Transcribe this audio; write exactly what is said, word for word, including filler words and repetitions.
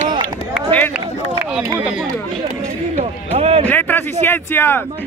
En... Letras y ciencias.